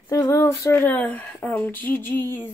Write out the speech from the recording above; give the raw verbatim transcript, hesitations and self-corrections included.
They're little sort of um, G G.